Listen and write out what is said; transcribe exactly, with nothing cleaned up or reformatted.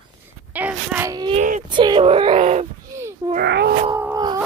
It's a YouTuber.